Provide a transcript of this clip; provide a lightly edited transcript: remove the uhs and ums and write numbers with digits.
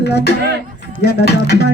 என்ன.